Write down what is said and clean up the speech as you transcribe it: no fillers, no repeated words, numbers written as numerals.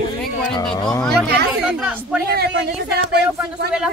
Porque nosotros, por ejemplo, yo en Instagram veo cuando sube las